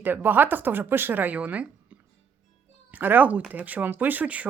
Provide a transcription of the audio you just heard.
Багато хто вже пише райони. Реагуйте, якщо вам пишуть, що.